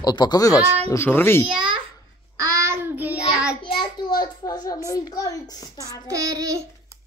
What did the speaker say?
Odpakowywać. Już rwi. Anglia. Ja tu otworzę mój komiks stary. 4.